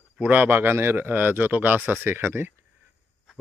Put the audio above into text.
পুরা বাগানের যত গাছ আছে এখানে।